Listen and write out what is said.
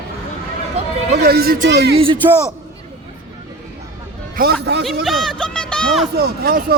거기야 20초, 20초. 다 왔어, 다 왔어, 힘줘, 좀만 더. 다 왔어, 다 왔어.